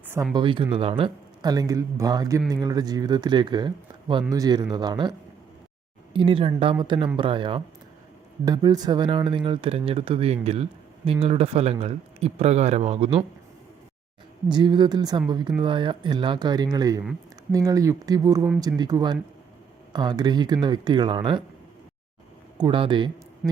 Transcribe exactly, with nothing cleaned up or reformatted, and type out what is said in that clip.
സംഭവിക്കുന്നതാണ്, അല്ലെങ്കിൽ ഭാഗ്യം നിങ്ങളുടെ ജീവിതത്തിലേക്ക് വന്നു ചേരുന്നതാണ്. ഇനി രണ്ടാമത്തെ നമ്പറായ ഡബിൾ സെവനാണ് നിങ്ങൾ തിരഞ്ഞെടുത്തത് എങ്കിൽ നിങ്ങളുടെ ഫലങ്ങൾ ഇപ്രകാരമാകുന്നു. ജീവിതത്തിൽ സംഭവിക്കുന്നതായ എല്ലാ കാര്യങ്ങളെയും നിങ്ങൾ യുക്തിപൂർവം ചിന്തിക്കുവാൻ ആഗ്രഹിക്കുന്ന വ്യക്തികളാണ്. കൂടാതെ.